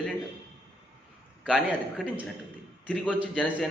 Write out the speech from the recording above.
వెళ్ళిండు. కానీ అది వికటించినట్టుంది. తిరిగి వచ్చి జనసేన.